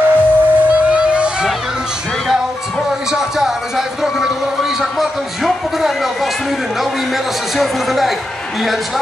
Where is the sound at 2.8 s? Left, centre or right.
Centre.